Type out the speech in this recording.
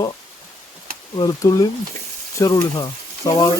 വെളുത്തുള്ളിയും ചെറുള്ളി സവാള.